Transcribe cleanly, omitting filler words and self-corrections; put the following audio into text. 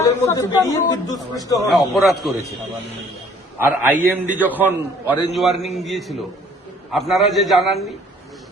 মধ্যে বেরিয়ে বিদ্যুৎ স্পৃষ্ট হ্যাঁ, অপরাধ করেছে। আর আইএমডি যখন অরেঞ্জ ওয়ার্নিং দিয়েছিল, আপনারা যে জানাননি।